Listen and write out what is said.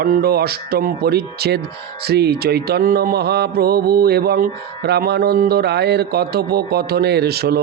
খণ্ড অষ্টম পরিচ্ছেদ, শ্রী চৈতন্য মহাপ্রভু এবং রামানন্দ রায়ের কথোপকথনের 16।